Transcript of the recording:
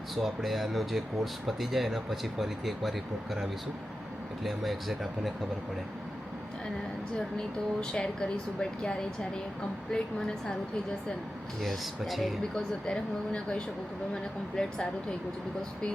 સો આપણે આનો જે કોર્સ પતી જાય એના પછી ફરીથી એકવાર રિપોર્ટ કરાવીશું, એટલે એમાં એક્ઝેક્ટ આપણને ખબર પડે. અને જર્ની તો શેર કરીશું, બટ ક્યારે? જ્યારે કમ્પ્લીટ મને સારું થઈ જશે ને. પછી. Because અત્યારે હું એવું ના કહી શકું કે ભાઈ, મને કમ્પ્લીટ સારું થઈ ગયું છે, because.